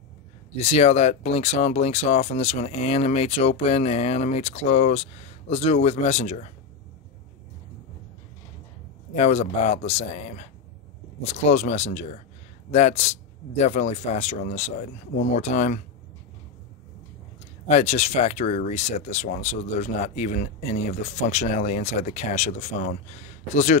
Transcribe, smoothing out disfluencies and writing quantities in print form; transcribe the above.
Do you see how that blinks on, blinks off, and this one animates open, animates close? Let's do it with Messenger. That was about the same. Let's close Messenger. That's definitely faster on this side. One more time. I just factory reset this one, so there's not even any of the functionality inside the cache of the phone. So let's do a